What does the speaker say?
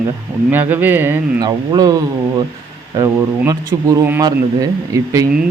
உண்மையாகவே அவ்வளோ ஒரு உணர்ச்சி பூர்வமாக இருந்தது. இப்போ.